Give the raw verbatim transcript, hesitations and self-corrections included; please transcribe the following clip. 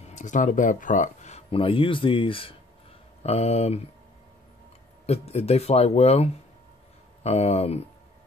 It's not a bad prop. When I use these, um, it, it, they fly well. Um,